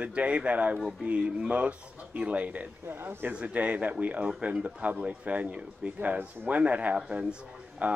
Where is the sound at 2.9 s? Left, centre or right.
Right.